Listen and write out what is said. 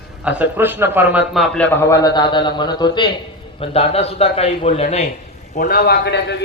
असं कृष्ण परमात्मा आपल्या भावाला दादाला म्हणत होते. पण दादा सुद्धा काही बोलले नाही. पुन्हा वाकड्या.